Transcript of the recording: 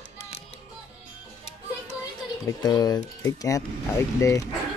Vector XS à XD.